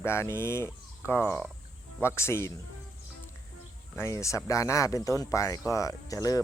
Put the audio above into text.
ดาห์นี้ก็ วัคซีน ในสัปดาห์หน้าเป็นต้นไปก็จะเริ่ม